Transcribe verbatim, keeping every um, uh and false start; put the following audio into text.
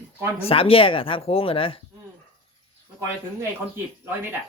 ก่อนถึง สามแยกอะทางโค้งอะนะ อืมมันก่อนจะถึงไอ้คอนกรีตร้อยเมตรอ่ะ